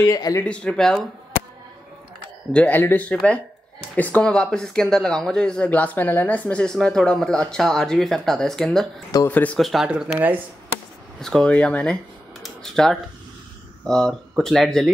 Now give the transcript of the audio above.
ये LED strip है, अब जो LED strip है इसको मैं वापस इसके अंदर लगाऊंगा। जो इस ग्लास पैनल है ना, इसमें से इसमें थोड़ा मतलब अच्छा RGB effect आता है इसके अंदर। तो फिर इसको स्टार्ट करते हैं गाइस। इसको किया मैंने स्टार्ट और कुछ लाइट जली।